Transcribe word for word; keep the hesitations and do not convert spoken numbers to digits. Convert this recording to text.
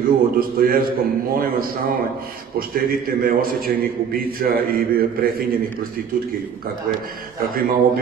O Dostojevskom, molim vas samo, poštedite me osećajnih ubica i prefinjenih prostitutki kakve, kakvima.